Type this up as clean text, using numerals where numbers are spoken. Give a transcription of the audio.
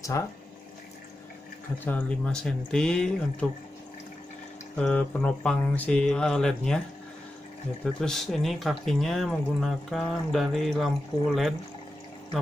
Kaca 5 cm untuk penopang si LED-nya gitu. Terus ini kakinya menggunakan dari lampu LED.